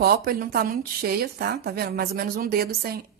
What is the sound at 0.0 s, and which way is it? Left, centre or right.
A woman's voice, right.